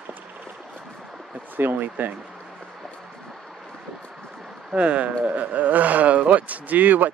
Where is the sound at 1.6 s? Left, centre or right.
Right.